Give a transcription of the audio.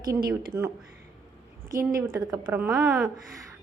கிண்டி விட்டுடணும். கிண்டி விட்டதுக்கப்புறமா.